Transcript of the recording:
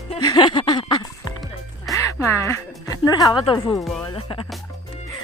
มาหนูถามว่าตัวผู้บ่